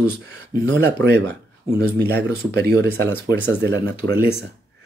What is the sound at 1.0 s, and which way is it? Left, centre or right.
Speech, centre.